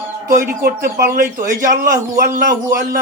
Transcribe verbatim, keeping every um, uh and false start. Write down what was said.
তৈরি করতে পারলেই তো। এই যে আল্লাহু আল্লাহু আল্লাহ।